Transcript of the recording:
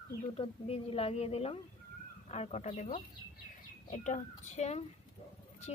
দুটো বীজ লাগিয়ে দিলাম, আর কটা দেব। এটা হচ্ছে।